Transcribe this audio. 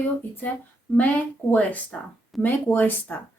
І це me cuesta. Me cuesta.